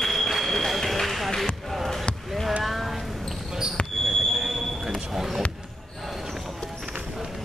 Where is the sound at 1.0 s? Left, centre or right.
Centre.